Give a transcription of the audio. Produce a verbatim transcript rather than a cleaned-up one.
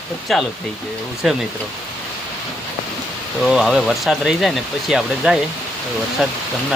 તો ચાલુ થઈ ગયો એવું છે મિત્રો. તો હવે વરસાદ રહી જાય ને પછી આપણે જઈએ. વરસાદ હમણાં.